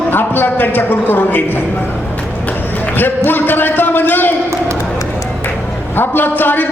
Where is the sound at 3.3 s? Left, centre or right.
Left.